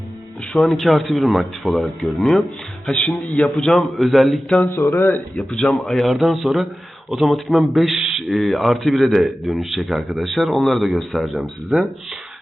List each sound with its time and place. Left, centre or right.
0.6 s speech: centre
3.4 s speech: centre
4.7 s speech: left
5.4 s speech: centre
11.7 s speech: centre